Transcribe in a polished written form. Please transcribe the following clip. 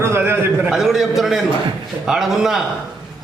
అది కూడా చెప్తున్నా నేను. ఆడ ఉన్న.